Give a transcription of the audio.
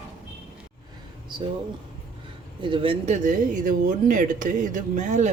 So இது வெந்தது. இதை ஒன்று எடுத்து இது மேலே.